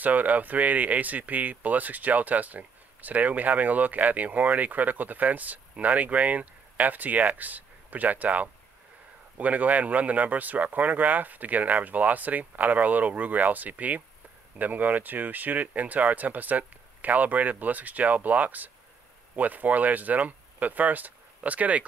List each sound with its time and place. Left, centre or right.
0.0 s speech: right